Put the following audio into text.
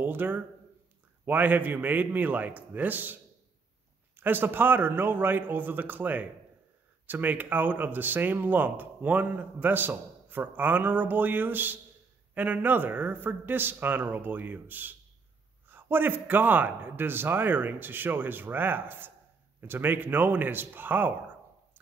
Molder, "Why have you made me like this?" Has the potter no right over the clay to make out of the same lump one vessel for honorable use and another for dishonorable use? What if God, desiring to show his wrath and to make known his power,